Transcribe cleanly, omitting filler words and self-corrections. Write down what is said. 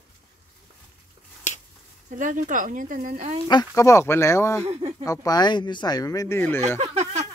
Hala, kaon niya tanan ay. อ่ะก็บอกไปแล้วอ่ะเอาไปนิสัยมันไม่ดีเลยอะ